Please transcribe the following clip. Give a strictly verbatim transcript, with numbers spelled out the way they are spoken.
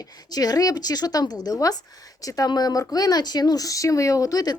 чи гриб, чи що там буде у вас, чи там е, морквина, чи ну, з чим ви його готуєте.